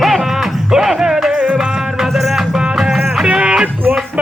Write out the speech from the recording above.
மதுரை பாத.